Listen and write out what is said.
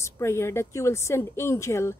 Prayer that you will send angel.